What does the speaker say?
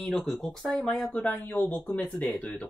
26国際麻薬乱用撲滅デーというと